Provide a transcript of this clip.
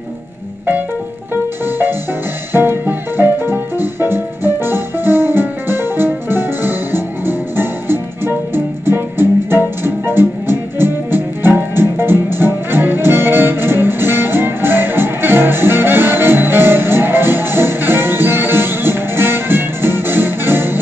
(no speech)